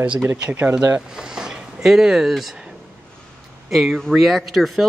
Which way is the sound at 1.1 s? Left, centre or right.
Centre.